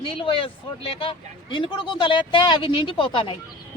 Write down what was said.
నీళ్ళు పోయే చోటు లేక ఇనుకుడు గుంతలు వేస్తే అవి నిండిపోతున్నాయి.